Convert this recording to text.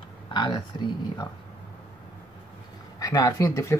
على 3 EI. إحنا عارفين ال deflection.